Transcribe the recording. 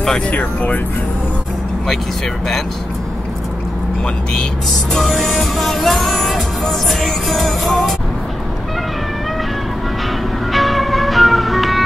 Back here, boy. Mikey's favorite band, 1D.